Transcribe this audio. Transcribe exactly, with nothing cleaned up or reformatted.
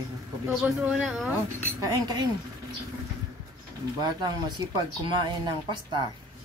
Ubos muna, oh. Oh, kain, kain. Ang batang masipag kumain ng pasta.